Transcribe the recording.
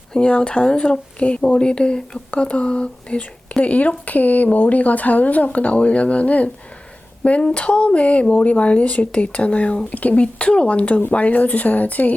그냥 자연스럽게 머리를 몇 가닥 내줄게요. 근데 이렇게 머리가 자연스럽게 나오려면은 맨 처음에 머리 말리실 때 있잖아요. 이렇게 밑으로 완전 말려주셔야지.